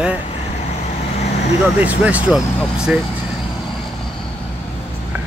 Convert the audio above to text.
You got this restaurant opposite.